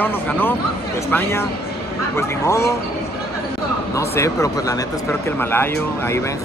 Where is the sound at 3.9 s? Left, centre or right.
Centre.